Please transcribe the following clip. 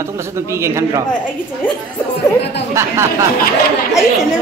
ꯃꯇꯨꯡꯗꯁꯨ ꯑꯗꯨꯝ ꯄꯤꯒꯦꯅ ꯈꯟꯕ꯭ꯔꯣ? ꯍꯣꯏ, ꯑꯩꯒꯤ ꯆꯦꯅꯦꯜ꯫